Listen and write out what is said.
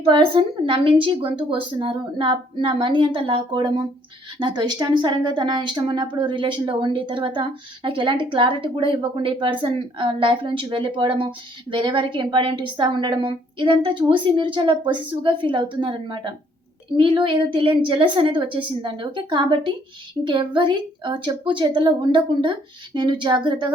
Person నమ్మించి గొంతు కోస్తున్నారు. నా నా మనీ అంతా లాక్కోవడము, నాతో ఇష్టానుసారంగా తన ఇష్టం ఉన్నప్పుడు రిలేషన్లో ఉండి తర్వాత నాకు ఎలాంటి క్లారిటీ కూడా ఇవ్వకుండా ఈ పర్సన్ లైఫ్ నుంచి వెళ్ళిపోవడము, వేరే వారికి ఇంపార్టెంట్ ఇస్తూ ఉండడము, ఇదంతా చూసి మీరు చాలా పొసెసివ్గా ఫీల్ అవుతున్నారనమాట. మీలో ఏదో తెలియని జెలస్ అనేది వచ్చేసిందండి. ఓకే. కాబట్టి ఇంకెవ్వరి చెప్పు చేతల్లో ఉండకుండా నేను జాగ్రత్తగా.